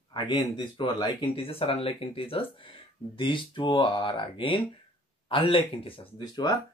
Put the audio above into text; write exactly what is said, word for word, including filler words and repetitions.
Again, these two are like integers or unlike integers? These two are again unlike integers. These two are.